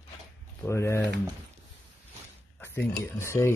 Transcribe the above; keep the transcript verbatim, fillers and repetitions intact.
But um, I think you can see.